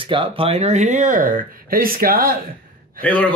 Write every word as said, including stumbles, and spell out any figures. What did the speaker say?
Scott Piner here. Hey, Scott. Hey, Lord of